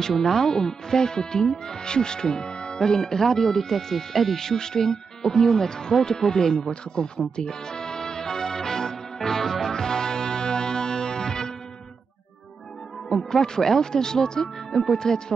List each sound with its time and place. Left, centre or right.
0.1 s speech: centre
4.4 s speech: centre
7.3 s music: left
13.1 s speech: centre